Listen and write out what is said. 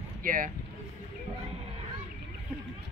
Yeah.